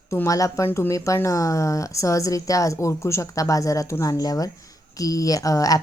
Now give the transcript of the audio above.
तुम्ही पण सहजरित्या ओळखू शकता बाजारातून आणल्यावर की.